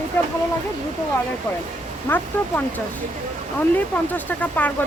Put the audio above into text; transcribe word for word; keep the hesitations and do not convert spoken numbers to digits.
এটা ভালো লাগে দ্রুত অর্ডার করেন। মাত্র পঞ্চাশ, অনলি পঞ্চাশ টাকা পার গজ।